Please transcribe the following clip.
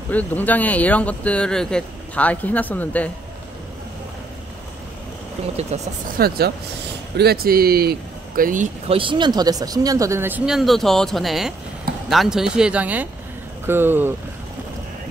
우리 농장에 이런 것들을 이렇게 다 이렇게 해놨었는데 그런 것들이 다 싹 사라졌죠. 우리 같이 거의 10년 더 됐어. 10년 더 됐는데 10년도 더 전에 난 전시회장에 그.